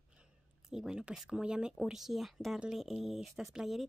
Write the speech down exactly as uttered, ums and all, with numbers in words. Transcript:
Y bueno, pues como ya me urgía darle eh, estas playeritas.